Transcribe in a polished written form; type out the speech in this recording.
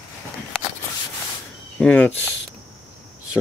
Yeah, it's